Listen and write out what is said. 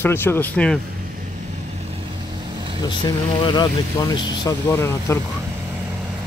Sreća da snimim ove radnike, oni su sad gore na trgu.